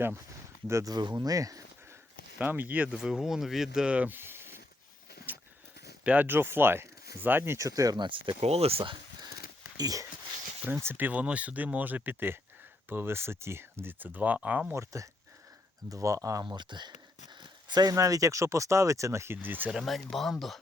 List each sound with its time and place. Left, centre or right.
0.9 s speech: right
2.4 s speech: right
2.9 s speech: centre
4.2 s a sound: right
6.1 s speech: right
7.7 s speech: right
7.9 s speech: right
8.8 s a sound: right
9.7 s speech: right
10.8 s speech: right
14.7 s speech: right
17.9 s speech: right
19.8 s speech: centre